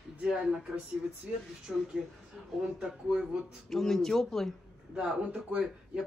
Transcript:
Идеально красивый цвет, девчонки. Он такой вот... Он и теплый. Да, он такой, я